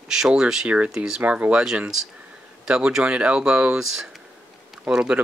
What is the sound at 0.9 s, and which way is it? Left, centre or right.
Speech, centre.